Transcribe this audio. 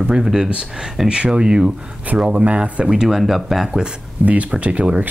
Derivatives and show you through all the math that we do end up back with these particular